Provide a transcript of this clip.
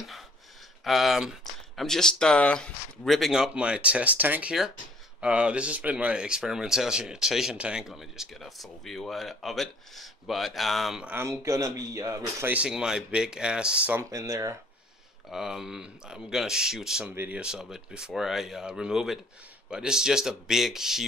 I'm just ripping up my test tank here. This has been my experimentation tank. Let me just get a full view of it. But I'm gonna be replacing my big ass sump in there. I'm gonna shoot some videos of it before I remove it. But it's just a big, huge.